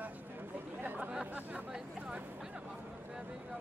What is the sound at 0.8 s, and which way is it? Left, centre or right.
Speech, right.